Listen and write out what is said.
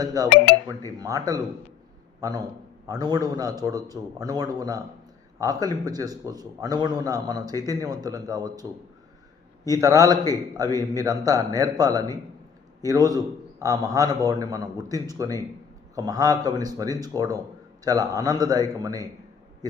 విధంగా ఉండేటువంటి మాటలు మనం అణువణువున చూడొచ్చు, అణువణువున ఆకలింపు చేసుకోవచ్చు, అణువణువున మనం చైతన్యవంతులం కావచ్చు. ఈ తరాలకి అవి మీరంతా నేర్పాలని ఈరోజు ఆ మహానుభావుడిని మనం గుర్తించుకొని ఒక మహాకవిని స్మరించుకోవడం చాలా ఆనందదాయకమని ఈ.